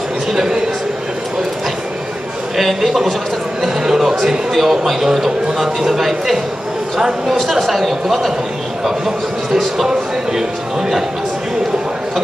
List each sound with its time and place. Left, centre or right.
0.3 s speech: centre
2.5 s speech: centre
4.0 s a sound: centre
4.6 s speech: centre
5.0 s speech: centre
7.4 s speech: centre
8.8 s speech: centre